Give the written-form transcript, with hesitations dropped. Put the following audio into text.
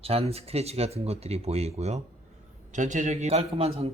잔 스크래치 같은 것들이 보이고요. 전체적인 깔끔한 상태.